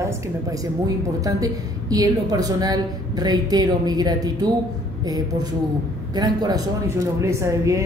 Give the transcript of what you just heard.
Que me parece muy importante, y en lo personal reitero mi gratitud por su gran corazón y su nobleza de bien.